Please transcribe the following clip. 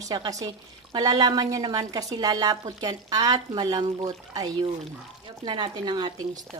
Siya kasi malalaman nyo naman kasi lalapot yan at malambot. Ayun. I-off na natin ang ating stove.